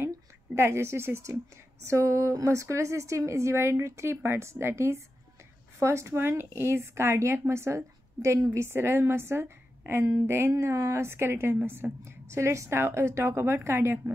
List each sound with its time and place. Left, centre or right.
0.6 s a woman's voice: right